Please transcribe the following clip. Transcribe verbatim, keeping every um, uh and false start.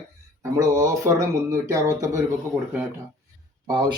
നമ്മൾ ഓഫറിന് മുന്നൂറ്റി അറുപത്തൊമ്പത് രൂപക്ക് കൊടുക്കണം കേട്ടോ. അപ്പോൾ ആവശ്യം.